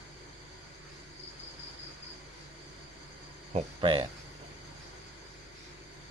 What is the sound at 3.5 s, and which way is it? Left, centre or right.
Speech, right.